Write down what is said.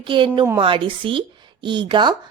ಮಾಡಿಸಿ ಈಗ.